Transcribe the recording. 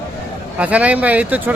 আচ্ছা নাইম ভাই, এই তো ছোট।